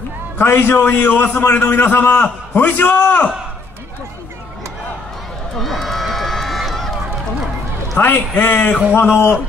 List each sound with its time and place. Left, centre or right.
0.4 s a man's voice: left
5.6 s run: centre
8.0 s a man's voice: left
8.5 s a man's voice: centre
9.0 s a man's voice: left